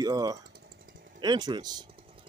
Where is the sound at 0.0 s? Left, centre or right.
Centre.